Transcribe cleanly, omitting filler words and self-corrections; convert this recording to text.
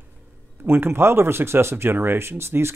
When compiled over successive generations, these